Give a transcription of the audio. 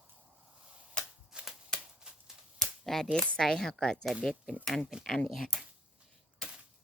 เวลาเด็ดไส้เฮาก็จะเด็ดเป๋นอันเป๋นอันนี่ฮะ